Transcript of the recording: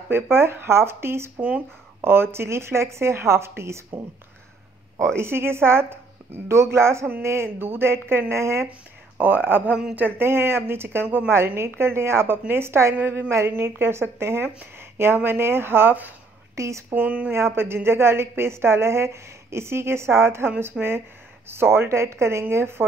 Paper half teaspoon और chilli flakes है half tea spoon. और इसी के साथ 2 ग्लास हमने दूध ऐड करना है। और अब हम चलते हैं अपनी चिकन को मैरिनेट कर लें। आप अपने स्टाइल में भी मैरिनेट कर सकते हैं। यहाँ मैंने हाफ टी स्पून यहाँ पर ginger garlic paste डाला है। इसी के साथ हम इसमें सॉल्ट ऐड करेंगे।